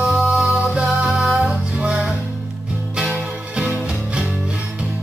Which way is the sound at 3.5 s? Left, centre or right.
Centre.